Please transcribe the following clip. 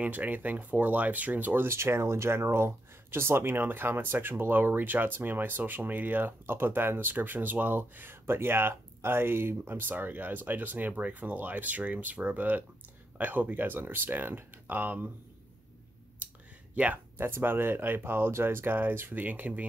Change anything for live streams or this channel in general, just let me know in the comment section below or reach out to me on my social media. I'll put that in the description as well. But yeah, I'm sorry guys. I just need a break from the live streams for a bit. I hope you guys understand. Yeah, that's about it. I apologize guys for the inconvenience.